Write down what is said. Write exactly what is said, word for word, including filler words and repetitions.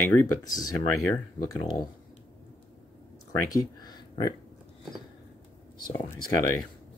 Angry, but this is him right here, looking all cranky, right? So he's got a